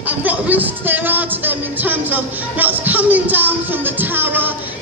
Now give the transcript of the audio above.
And what risks there are to them in terms of what's coming down from the tower.